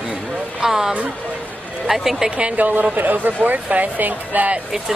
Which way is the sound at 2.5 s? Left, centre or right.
Right.